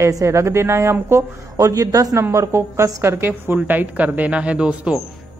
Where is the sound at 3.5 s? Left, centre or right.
Right.